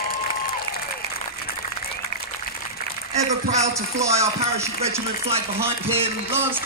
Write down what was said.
Ever proud to fly our parachute regiment flag behind him, Lance.